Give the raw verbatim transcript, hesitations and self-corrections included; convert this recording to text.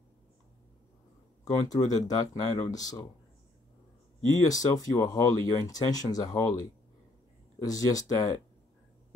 Going through the dark night of the soul. You yourself, you are holy. Your intentions are holy. It's just that.